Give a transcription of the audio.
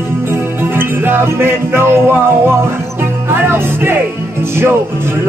Love me no one won't. I don't stay, George.